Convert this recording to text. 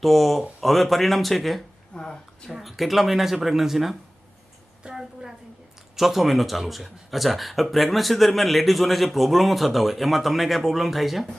તો હવે પરિણામ છે કે? હા, છે. કેટલા મહિના છે પ્રેગ્નન્સીના? 3 પૂરા થઈ ગયા. ચોથો મહિનો ચાલુ છે. અચ્છા, હવે પ્રેગ્નન્સી દરમિયાન લેડીઝોને જે પ્રોબ્લેમો થતા હોય એમાં તમને કાંઈ પ્રોબ્લેમ થાય છે?